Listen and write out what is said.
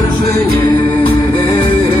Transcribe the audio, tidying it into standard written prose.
Вершине.